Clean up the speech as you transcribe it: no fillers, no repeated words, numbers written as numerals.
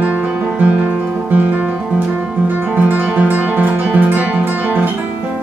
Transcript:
(no speech)